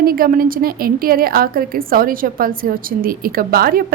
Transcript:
గమనించిన ఎన్టీఆర్ ఆఖరికి సారీ చెప్పాల్సి వచ్చింది. ఇక భార్య.